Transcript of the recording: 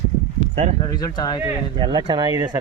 Sir. Result ಚೆನ್ನಾಗಿದೆ. ಎಲ್ಲ ಚೆನ್ನಾಗಿದೆ ಸರ್.